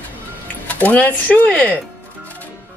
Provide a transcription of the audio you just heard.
오늘 수요일.